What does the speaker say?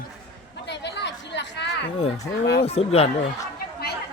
มันได้เวลากินละค่ะ เออโอ้สุดยอดเลย